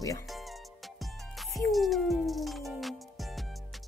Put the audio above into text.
Fiu.